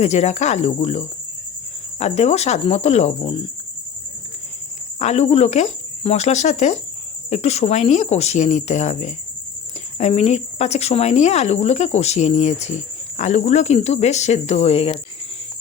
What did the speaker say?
ভেজে রাখা আলুগুলো, আর দেবো স্বাদ মতো লবণ। আলুগুলোকে মশলার সাথে একটু সময় নিয়ে কষিয়ে নিতে হবে। আমি মিনিট 5 সময় নিয়ে আলুগুলোকে কষিয়ে নিয়েছি। আলুগুলো কিন্তু বেশ সেদ্ধ হয়ে গেছে।